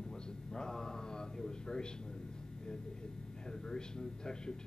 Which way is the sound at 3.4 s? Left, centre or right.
Left.